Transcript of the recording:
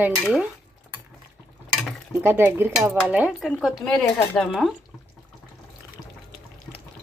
అండి. ఇంకా దగ్గరికి అవ్వాలి, కానీ కొత్తిమీర వేసేద్దాము.